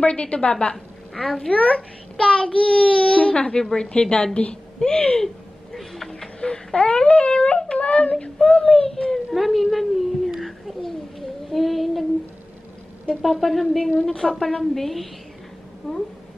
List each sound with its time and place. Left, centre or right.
0.0 s a woman's voice: left
1.1 s speech: centre
1.5 s a child's voice: left
4.7 s speech: left
5.2 s a sound: centre
6.4 s a child's voice: left
7.4 s yodeling: left
7.8 s yodeling: left
8.6 s speech: centre
9.3 s a woman's voice: centre
10.4 s child singing: centre
13.2 s a woman's voice: centre
14.6 s a woman's voice: centre